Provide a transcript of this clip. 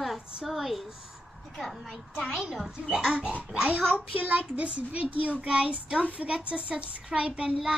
Toys. Look at my dinos. I hope you like this video, guys. Don't forget to subscribe and like.